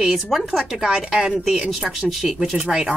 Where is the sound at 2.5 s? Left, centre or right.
Centre.